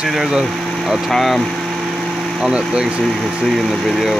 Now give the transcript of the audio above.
See, there's a time on that thing so you can see in the video.